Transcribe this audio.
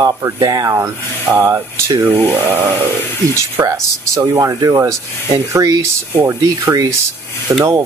Up or down to each press. So you want to do is increase or decrease the.